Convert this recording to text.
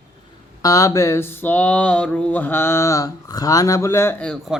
আবসারুহা, খা না বলে।